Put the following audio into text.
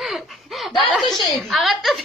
دار شيدي. أغطت.